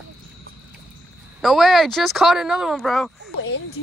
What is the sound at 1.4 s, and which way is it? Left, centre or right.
Speech, centre.